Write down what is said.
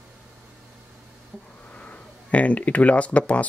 And it will ask the password.